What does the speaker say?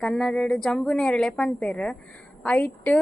ಕನ್ನಡಡ್ ಜಂಬು ನೇರಳೆ ಪನ್ಪೆರ್. ಐಟ್.